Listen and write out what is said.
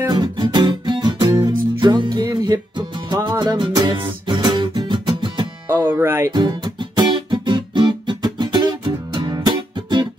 It's Drunken Hippopotamus. Alright.